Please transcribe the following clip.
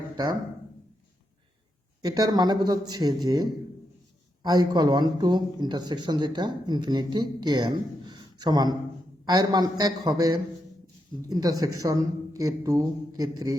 একটা, এটার মানে বোঝাচ্ছে যে I equal 1 to intersection যেটা infinity K N সমান আয়ের মান এক হবে intersection K2 K3।